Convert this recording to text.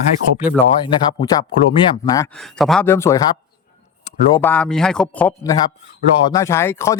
ให้ครบเรียบร้อยนะครับหูจับโครเมียมนะ สภาพเดิมสวยครับ roll bar มีให้ครบๆนะครับหล่อน่าใช้ข้อ